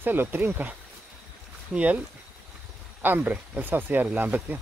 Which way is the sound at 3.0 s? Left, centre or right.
Right.